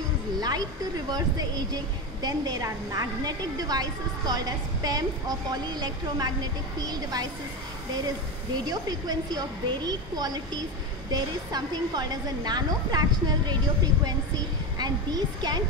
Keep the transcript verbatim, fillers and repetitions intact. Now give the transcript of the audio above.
Use light to reverse the aging. Then there are magnetic devices called as P E M S or polyelectromagnetic field devices. There is radio frequency of varied qualities. There is something called as a nanofractional radio frequency, and these can